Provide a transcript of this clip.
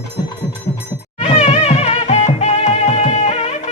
(no speech)